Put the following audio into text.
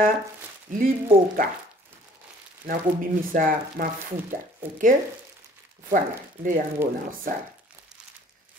Liboka nakobimisa mafuta. Ok, voilà nde yango naosala.